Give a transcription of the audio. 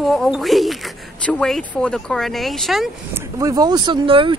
For a week to wait for the coronation. We've also noticed.